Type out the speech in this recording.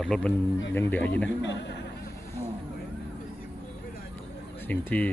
รถมันยังเหลืออยู่นะ สิ่งที่